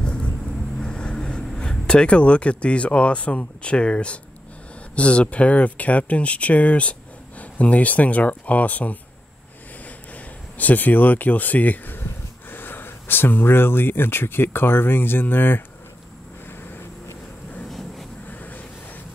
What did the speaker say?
Take a look at these awesome chairs. This is a pair of captain's chairs, and these things are awesome. So if you look, you'll see some really intricate carvings in there.